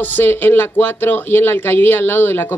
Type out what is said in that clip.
En la 4 y en la alcaldía al lado de la